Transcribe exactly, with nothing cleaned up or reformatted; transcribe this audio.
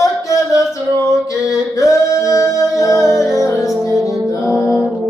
Руки руки перстени.